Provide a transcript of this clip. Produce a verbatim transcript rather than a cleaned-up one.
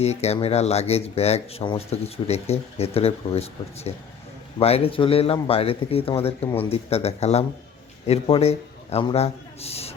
Camera, luggage, bag সমস্ত কিছু রেখে ভেতরে প্রবেশ করছে। বাইরে চলে এলাম, বাইরে থেকেই তোমাদেরকে মন্দিরটা দেখালাম। এরপরে আমরা।